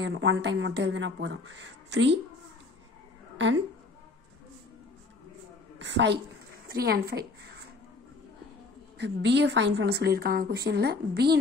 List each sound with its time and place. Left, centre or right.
0.0 s a woman's voice: right
3.3 s a woman's voice: right
5.8 s a woman's voice: right
6.7 s a sound: right
9.0 s a woman's voice: right